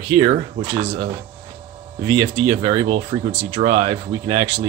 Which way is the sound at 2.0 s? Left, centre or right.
Centre.